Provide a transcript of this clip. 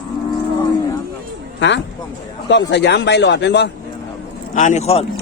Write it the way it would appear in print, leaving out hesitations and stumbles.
ฮะ ก้องสยามใบหลอดเป็นบ่ นี่ข้อ